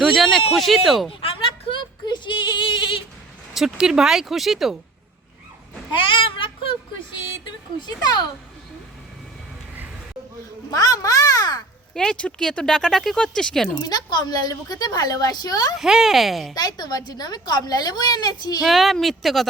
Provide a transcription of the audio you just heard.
দুজনে খুশি তো? আমরা খুব খুশি। ছুটকির ভাই খুশি তো? হ্যাঁ, আমরা খুব খুশি। তুমি খুশি তো? মা, মা। এই ছুটকি, এত ডাকাডাকি করছিস কেন? তুমি না কমলা লেবু খেতে ভালোবাসো? হ্যাঁ। তাই তোমার জন্য আমি কমলা লেবু এনেছি। হ্যাঁ, মিথ্যে কথা।